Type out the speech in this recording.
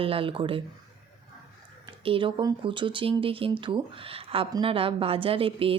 লাল করে। এরকম কুচো চিংড়ি কিন্তু আপনারা বাজারে পেয়ে।